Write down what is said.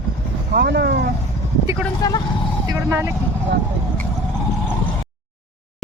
हा ना. तिकडून चला, तिकडून आले की.